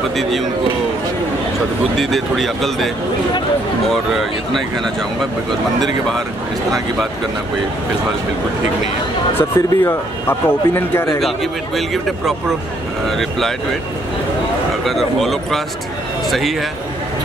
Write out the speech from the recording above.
गणपति जी उनको सद्बुद्धि दे, थोड़ी अकल दे, और इतना ही कहना चाहूँगा, because मंदिर के बाहर इस तरह की बात करना कोई फिलहाल बिल्कुल ठीक नहीं है। सर, फिर भी आपका ओपिनियन क्या रहेगा? We'll give it a proper reply to it. अगर हॉलोकास्ट सही है।